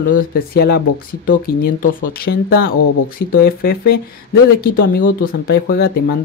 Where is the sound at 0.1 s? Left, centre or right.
Left.